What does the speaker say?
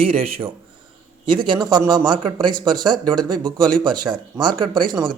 Ratio. இதுக்கு என்ன formula? Market price per share divide by book value per share. Market price நமக்கு.